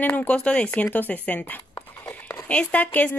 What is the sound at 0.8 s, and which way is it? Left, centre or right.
Speech, left.